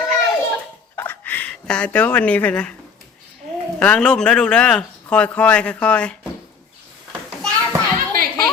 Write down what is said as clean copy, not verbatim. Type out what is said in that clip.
ตาโตวันนี้เพิ่นนะ ระวังล้มเด้อลูกเด้อ ค่อยๆ ค่อยๆ แป้งแห้ง